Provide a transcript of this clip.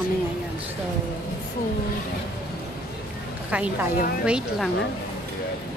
Kami ngayon. So, full. Kakain tayo. Wait lang, ha.